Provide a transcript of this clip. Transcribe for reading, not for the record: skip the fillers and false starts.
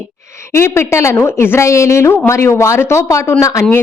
ఈ పిట్టలను ఇజ్రాయేలీలు మరియు వారితో పాటున్న అన్య